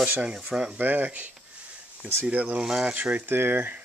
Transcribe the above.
On your front and back. You can see that little notch right there.